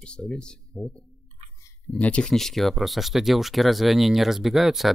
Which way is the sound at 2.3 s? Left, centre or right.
Centre.